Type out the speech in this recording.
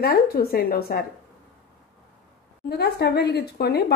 విధానం చూసేయండి ఒకసారి. ముందుగా స్టవ్ వెలిగించుకొని.